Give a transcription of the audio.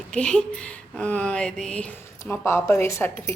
ఇది మా పాప సర్టిఫికేట్.